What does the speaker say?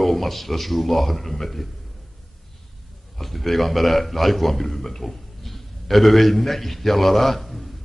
Olmaz Resulullah'ın ümmeti. Hazreti Peygamber'e layık olan bir ümmet ol. Ebeveynine, ihtiyarlara.